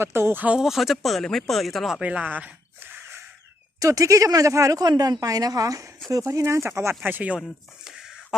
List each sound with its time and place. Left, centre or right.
0.0 s speech: right
0.6 s speech: centre
2.0 s speech: right
2.8 s snort: right
3.8 s speech: right
6.3 s speech: right
7.0 s speech: right
7.9 s a sound: centre